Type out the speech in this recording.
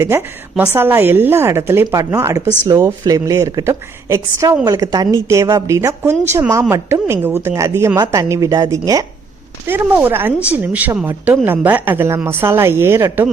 மசாலா எல்லா இடத்துலையும் படணும். அடுப்பு ஸ்லோ ஃப்ளேம்லேயே இருக்கட்டும். எக்ஸ்ட்ரா உங்களுக்கு தண்ணி தேவை அப்படின்னா கொஞ்சமாக மட்டும் நீங்கள் ஊற்றுங்க, அதிகமாக தண்ணி விடாதீங்க. திரும்ப ஒரு 5 நிமிஷம் மட்டும் நம்ம அதில் மசாலா ஏறட்டும்.